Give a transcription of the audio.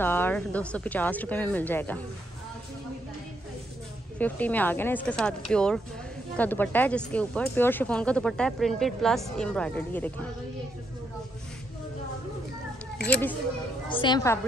250 रुपये में मिल जाएगा। 50 में आ गया ना। इसके साथ प्योर का दुपट्टा है, जिसके ऊपर प्योर शिफॉन का दुपट्टा है, printed plus embroidered. ये देखें, ये भी सेम फैब्रिक।